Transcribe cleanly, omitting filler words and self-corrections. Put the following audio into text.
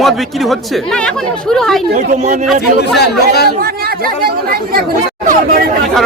মদ বিক্রি হচ্ছে? না, এখন শুরু হয়নি।